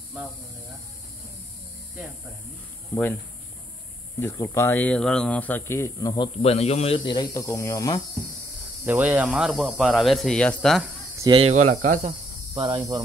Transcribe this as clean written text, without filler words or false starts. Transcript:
Vamos a llegar. Temprano. Bueno, disculpa ahí, Eduardo no está aquí. Nosotros, bueno, yo me voy a ir directo con mi mamá. Le voy a llamar para ver si ya está, si ya llegó a la casa, para informar.